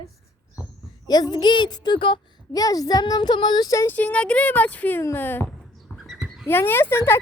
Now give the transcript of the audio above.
Jest git, tylko wiesz, ze mną to możesz częściej nagrywać filmy. Ja nie jestem taki.